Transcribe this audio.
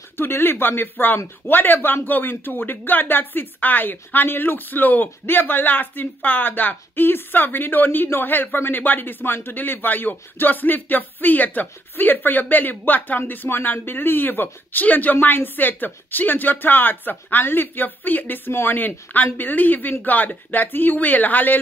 to deliver me from whatever I'm going through. The God that sits high and he looks low, the everlasting Father, He is sovereign. He don't need no help from anybody this morning to deliver you. Just lift your faith, faith for your belly bottom this morning and believe. Change your mindset, change your thoughts, and lift your faith this morning and believe in God that He will. Hallelujah.